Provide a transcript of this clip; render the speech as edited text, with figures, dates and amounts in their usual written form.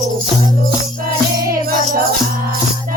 ભલું કરે ભગવાન.